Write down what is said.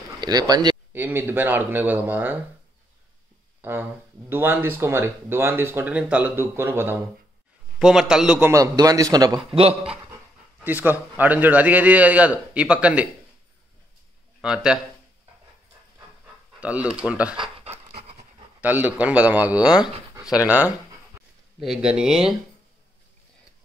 ఇదే పని ఏం మిద్ది పైన ఆడుకునే పోదామా? దువాన్ తీసుకో మరి, దువాన్ తీసుకుంటే నేను తల దూక్కొని పోదాము. పో మరి, తల దూక్కొని పోదాం. దువాన్ తీసుకొని రాపో, గో తీసుకో. ఆడని చూడు, అది అది అది కాదు, ఈ పక్కంది. తే తల దూక్కుంటా, తల దుక్కొని పోదాం మాకు, సరేనా? లేకని.